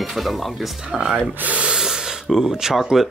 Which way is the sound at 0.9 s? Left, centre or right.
Centre.